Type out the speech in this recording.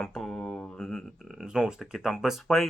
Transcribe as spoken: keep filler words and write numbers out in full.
Знову ж таки, там без фейку.